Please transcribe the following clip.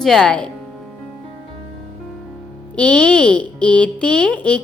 যায়। এ, এতে।